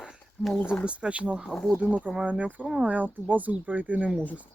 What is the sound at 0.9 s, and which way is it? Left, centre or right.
Speech, right.